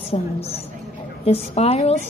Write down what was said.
The spiral.